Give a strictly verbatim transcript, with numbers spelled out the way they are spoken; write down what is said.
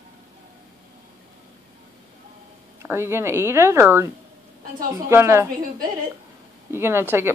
Are you gonna eat it or you Until someone tells gonna me who bit it. you gonna take it?